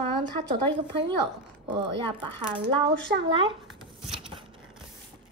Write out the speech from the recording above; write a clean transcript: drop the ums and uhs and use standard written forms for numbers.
他找到一个朋友，我要把他捞上来。